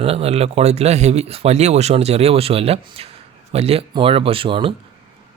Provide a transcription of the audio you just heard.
നല്ല ക്വാളിറ്റിയിലെ ഹെവി വലിയ പശുവാണ്, ചെറിയ പശുവല്ല, വലിയ മോഴ പശുവാണ്.